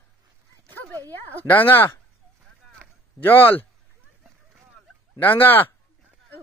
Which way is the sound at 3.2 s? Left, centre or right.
Left.